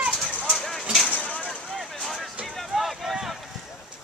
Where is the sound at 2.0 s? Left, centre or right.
Centre.